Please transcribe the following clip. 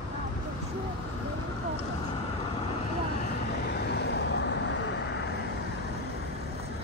(no speech)